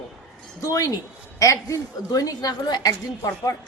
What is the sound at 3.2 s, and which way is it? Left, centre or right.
Speech, left.